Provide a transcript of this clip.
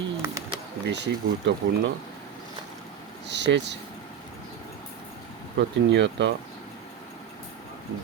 বেশি গুরুত্বপূর্ণ। সেচ প্রতিনিয়ত।